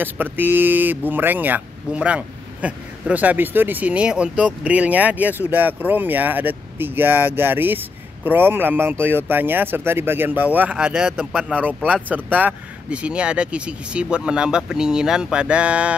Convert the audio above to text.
Seperti bumerang ya, bumerang. Terus habis itu di sini untuk grillnya dia sudah chrome ya, ada 3 garis chrome lambang Toyotanya, serta di bagian bawah ada tempat naruh plat, serta di sini ada kisi-kisi buat menambah pendinginan pada